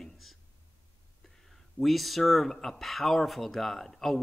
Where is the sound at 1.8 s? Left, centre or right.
Centre.